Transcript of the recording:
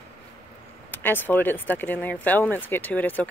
I just folded it and stuck it in there. If the elements get to it, it's okay.